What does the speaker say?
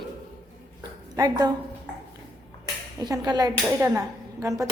Light দাও, এখানকার light দাও, এটা না, গণপতি।